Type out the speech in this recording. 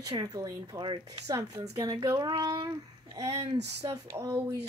Trampoline park. Something's gonna go wrong, and stuff always